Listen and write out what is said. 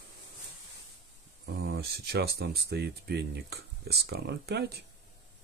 Сейчас там стоит пенник СК05.